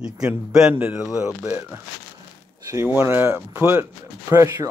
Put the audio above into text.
You can bend it a little bit. So you want to put pressure